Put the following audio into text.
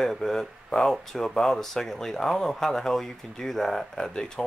A bit, about to about a second lead. I don't know how the hell you can do that at Daytona.